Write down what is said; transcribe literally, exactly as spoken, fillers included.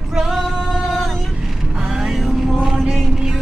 Run. I am warning you.